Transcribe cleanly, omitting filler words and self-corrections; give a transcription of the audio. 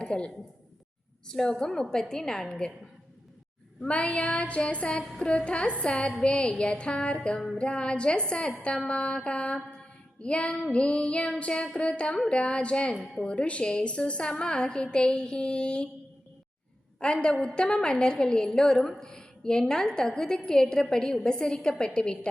ஸ்லோகம் 34. மயா ச சத்கிருதா சர்வே யதார்ஹம் ராஜசத்தமாக யஞ்ஞீயம் ச கிருதம் ராஜன் புருஷேசு சமாஹிதைஹி. அந்த உத்தம மன்னர்கள் எல்லோரும் என்னால் தகுதிக்கேற்றபடி உபசரிக்கப்பட்டு விட்டார்கள்.